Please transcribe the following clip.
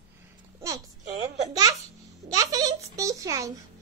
Next. And Gasoline station.